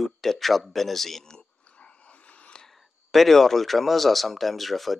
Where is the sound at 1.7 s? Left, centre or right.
Left.